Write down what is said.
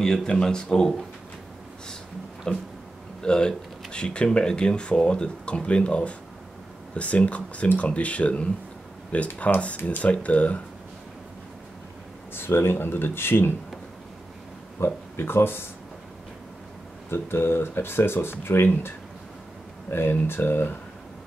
Year 10 months old. She came back again for the complaint of the same condition. There's pus inside the swelling under the chin, but because the abscess was drained and